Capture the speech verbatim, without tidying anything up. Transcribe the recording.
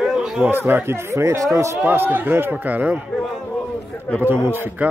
Vou mostrar aqui de frente, que é um espaço que é grande pra caramba. Dá pra todo mundo ficar.